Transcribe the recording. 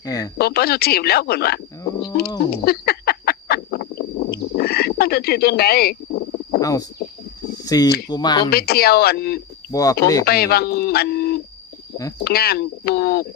เออ ผมไปสุทีบแล้วเพิ่นว่า โอ้ มันจะถือจังได เอาสี่กุมาร ผมไปเที่ยวอัน บอกเลข ผมไปวังอัน ฮะ งานปู